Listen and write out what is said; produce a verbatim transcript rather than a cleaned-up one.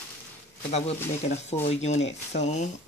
'Cause I will be making a full unit soon.